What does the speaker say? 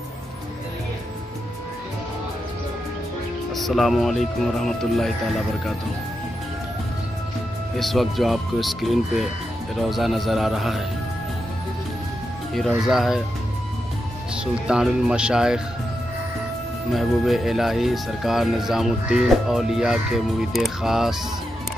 अस्सलामु अलैकुम वरहमतुल्लाहि ताला वबरकातुहू। इस वक्त जो आपको स्क्रीन पे रोज़ा नज़र आ रहा है, ये रोज़ा है सुल्तानुल मशाइख महबूब इलाही सरकार निज़ामुद्दीन औलिया के मुरीद ख़ास।